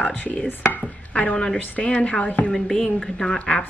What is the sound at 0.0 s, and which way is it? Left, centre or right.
Chopping, left.